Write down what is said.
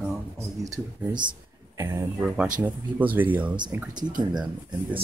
All YouTubers, and we're watching other people's videos and critiquing them. And this